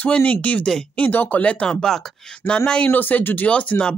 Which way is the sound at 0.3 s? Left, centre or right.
Left.